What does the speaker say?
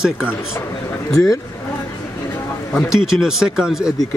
Seconds. See? I'm teaching you seconds etiquette.